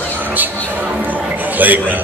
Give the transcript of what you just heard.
Playground.